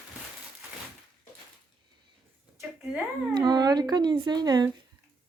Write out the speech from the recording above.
Çok güzel. Harika Nil Zeynep.